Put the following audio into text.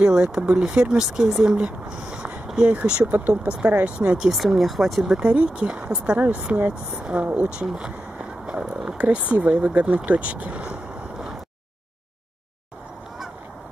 Это были фермерские земли. Я их еще потом постараюсь снять, если у меня хватит батарейки. Постараюсь снять очень красивые, выгодные точки.